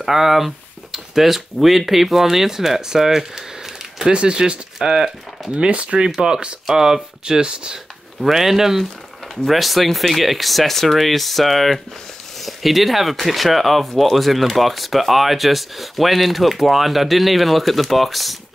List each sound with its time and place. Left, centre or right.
0.0 s speech: centre
4.1 s speech: right
5.5 s speech: right
8.2 s speech: centre